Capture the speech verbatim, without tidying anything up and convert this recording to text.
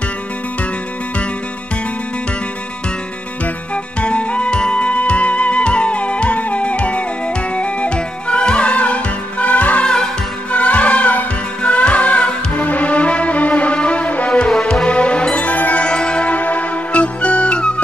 (no speech)